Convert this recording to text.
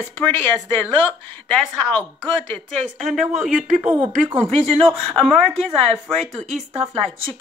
As pretty as they look, that's how good it tastes. And people will be convinced. You know, Americans are afraid to eat stuff like chicken.